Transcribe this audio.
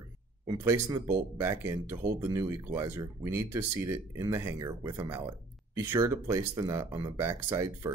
When placing the bolt back in to hold the new equalizer, we need to seat it in the hanger with a mallet. Be sure to place the nut on the back side first.